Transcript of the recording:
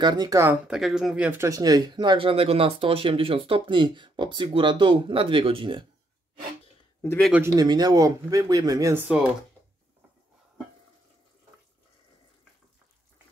Piekarnika, tak jak już mówiłem wcześniej, nagrzanego na 180 stopni, w opcji góra-dół na 2 godziny. 2 godziny minęło, wyjmujemy mięso.